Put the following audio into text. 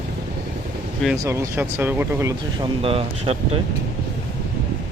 Prince Abul 7 ছাড়বে পটুয়াখালী সন্ধ্যা 7টায়।